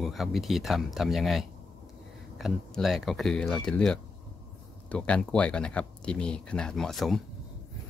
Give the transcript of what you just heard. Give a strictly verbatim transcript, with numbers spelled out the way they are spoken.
ครับวิธีทำทำยังไง ขั้นแรกก็คือเราจะเลือก ตัวก้านกล้วยก่อนนะครับ ที่มีขนาดเหมาะสม